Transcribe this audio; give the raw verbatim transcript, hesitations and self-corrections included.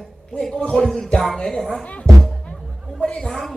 มึงเห็นกูเป็นคนหื่นกามไงเนี่ยฮะ กูไม่ได้ทำ